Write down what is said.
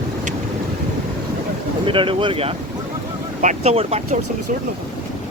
तुम्ही रडे वर घ्या. पाठचा वड, पाठचा वड, सोड सोड नको.